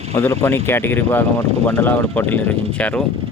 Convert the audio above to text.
మొదలుకొని కేటగిరీ విభాగం వరకు బండలాగుడు పోటీలు నిర్వహించారు.